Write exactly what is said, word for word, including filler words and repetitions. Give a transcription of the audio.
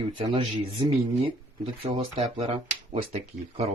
Це ножі змінні до цього степлера. Ось такі.